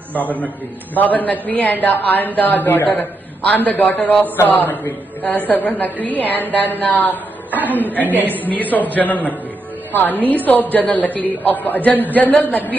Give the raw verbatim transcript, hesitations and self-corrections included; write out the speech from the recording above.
Babar Naqvi. Babar Naqvi, and uh, I am the daughter. I am the daughter of uh, Sarwar Naqvi. Uh, Sarwar Naqvi, and then uh, And niece, niece of General Naqvi. हाँ, niece of General Naqvi, of General Naqvi.